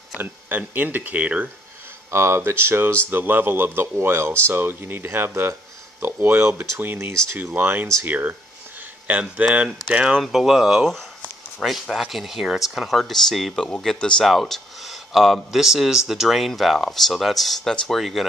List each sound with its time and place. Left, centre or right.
0.2 s speech: right
2.0 s a man's voice: right
5.5 s a sound: right
6.3 s speech: right
6.8 s a man's voice: right
9.7 s speech: centre
11.9 s speech: centre
14.2 s speech: centre